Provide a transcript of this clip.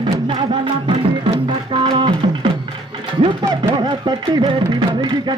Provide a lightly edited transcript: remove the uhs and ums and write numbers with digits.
அதெல்லாம் தம்பி அந்த காலம். இப்ப தோர தட்டி வேட்டி வரைஞ்சி.